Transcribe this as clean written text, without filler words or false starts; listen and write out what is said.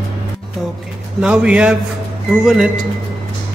Okay, now we have proven it.